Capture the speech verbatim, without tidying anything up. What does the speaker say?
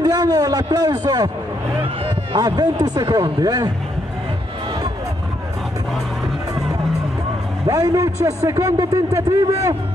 Andiamo l'applauso a venti secondi, eh. Vai Nuccio, secondo tentativo.